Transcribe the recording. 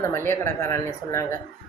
அந்த மளிகை கடைக்கார அண்ணன் சொன்னாங்க.